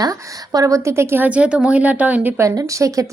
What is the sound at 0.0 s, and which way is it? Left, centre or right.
A woman's voice, right.